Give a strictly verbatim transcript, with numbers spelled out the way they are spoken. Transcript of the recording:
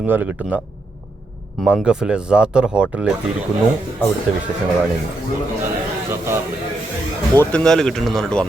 പോത്തുങ്കാല് കിട്ടുന്ന മംഗഫിലെ സാത്തർ ഹോട്ടലിൽ എത്തിയിരിക്കുന്നു. അവിടുത്തെ വിശേഷങ്ങളാണ് ഇനി. പോത്തുങ്കാല് കിട്ടണമെന്ന് പറഞ്ഞിട്ട്.